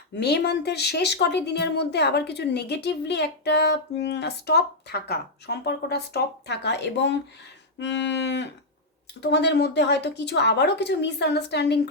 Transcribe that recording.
মে মান্থের শেষ কটি দিনের মধ্যে আবার কিছু নেগেটিভলি একটা স্টপ থাকা, সম্পর্কটা স্টপ থাকা এবং তোমাদের মধ্যে হয়তো কিছু আবারও কিছু মিসআন্ডারস্ট্যান্ডিং।